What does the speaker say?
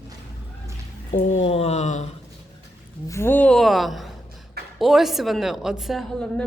О, во! Ось воно, оце головне.